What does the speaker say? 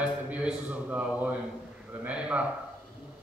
Jeste bio izazov da u ovim vremenima.